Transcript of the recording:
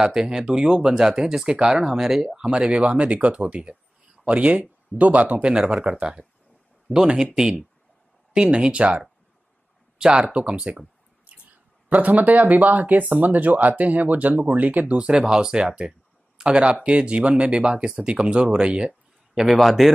जाते हैं, दुर्योग बन जाते हैं, जिसके कारण हमारे विवाह में दिक्कत होती है। और ये दो बातों पर निर्भर करता है, दो नहीं तीन, तीन नहीं चार, चार तो कम से कम। प्रथमतया विवाह के संबंध जो आते हैं वो जन्म कुंडली के दूसरे भाव से आते हैं। अगर आपके जीवन में विवाह की स्थिति कमजोर हो रही है या विवाह देर